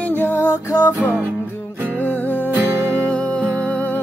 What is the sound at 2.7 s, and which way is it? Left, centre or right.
Music, right.